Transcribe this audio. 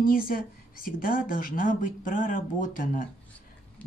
Низа всегда должна быть проработана.